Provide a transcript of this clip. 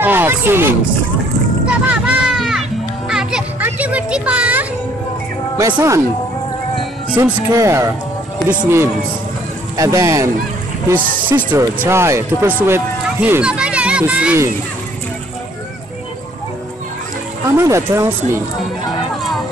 Of swimming. My son seems scared to swim, and then his sister tried to persuade him to swim. Amanda tells me.